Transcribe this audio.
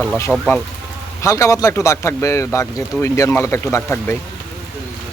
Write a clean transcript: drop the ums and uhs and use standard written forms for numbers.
আল্লাহ, সব মাল হালকা পাতলা একটু দাগ থাকবে, দাগ যেহেতু ইন্ডিয়ান মালেতে একটু দাগ থাকবেই।